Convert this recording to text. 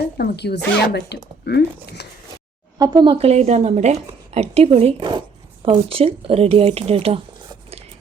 നമുക്ക് യൂസ് ചെയ്യാൻ പറ്റും. അപ്പോൾ മക്കളെ, ഇതാ നമ്മുടെ അടിപൊളി പൗച്ച് റെഡി ആയിട്ടുണ്ട് കേട്ടോ.